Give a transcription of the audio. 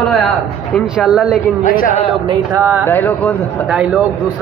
यार। इंशाल्लाह, लेकिन ये डायलॉग नहीं था। डायलॉग कौन सा? डायलॉग दूसरा।